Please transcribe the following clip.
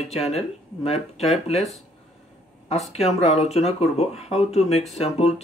Channel map typeless. আজকে আমরা আলোচনা করব how to make sample.